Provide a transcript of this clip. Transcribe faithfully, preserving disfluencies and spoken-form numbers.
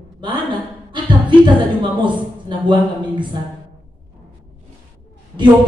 Maana hata vita za Jumamosi zinakuanga mingi sana. Ndio.